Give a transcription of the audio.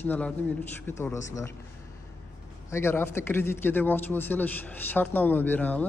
Mashinalarni minib chiqib ketaverasizlar. Agar avtokreditga demoqchi bo'lsanglar, shartnoma beramiz.